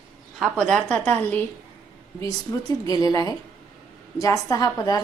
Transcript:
हा पदार्थ आता हल्ली विस्मृतीत गेलेला आहे. जास्त हा पदार्थ.